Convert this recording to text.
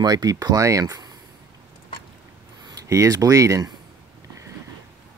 Might be playing. He is bleeding.